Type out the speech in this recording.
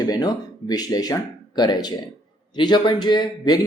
બેનું વિશ્લેષણ કરે છે. ત્રીજો પોઈન્ટ જોઈએ.